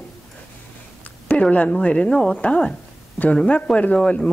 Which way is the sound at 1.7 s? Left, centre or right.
Centre.